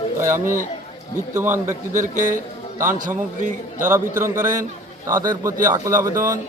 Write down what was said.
তাই আমি বিত্তমান ব্যক্তিদেরকে ত্রাণ সামগ্রী যারা বিতরণ করেন তাদের প্রতি আকুল আবেদন।